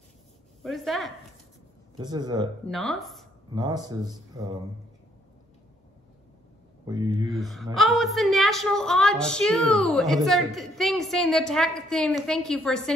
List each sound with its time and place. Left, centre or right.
0.6 s a woman's voice: centre
2.0 s speech: centre
2.7 s a woman's voice: centre
3.5 s speech: centre
6.9 s speech: centre
7.3 s a woman's voice: centre